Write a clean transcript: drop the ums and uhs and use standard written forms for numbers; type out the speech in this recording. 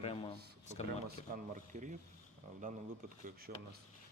Окремо скан маркерів. Скан маркерів. В даному випадку, якщо у нас